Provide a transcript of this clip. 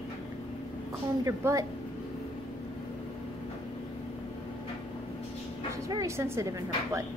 Comb your butt. She's very sensitive in her butt.